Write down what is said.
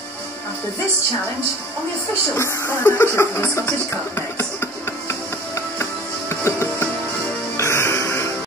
After this challenge on the official live action from the Scottish Cup next.